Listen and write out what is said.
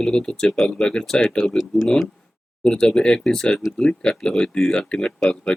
কত হচ্ছে 5 ভাগের 4, এটা হবে গুণন করে যাবে 1, নিচে আসবে 2, কাটলে হয় 2, আলটিমেট 5 ভাগ।